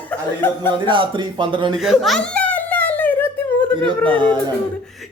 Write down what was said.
അല്ല, 23-ാം തീയതി രാത്രി 12 മണിക്ക്. അല്ല അല്ല അല്ല, 23 ഫെബ്രുവരി. 24. 23.